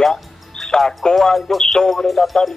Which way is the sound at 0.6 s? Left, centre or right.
Left.